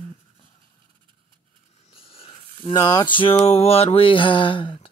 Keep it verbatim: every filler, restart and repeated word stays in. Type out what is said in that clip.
Not sure what we had.